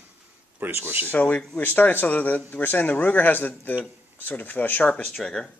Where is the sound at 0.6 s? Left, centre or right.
Right.